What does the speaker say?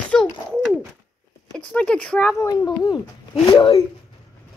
So cool. It's like a traveling balloon. Yay!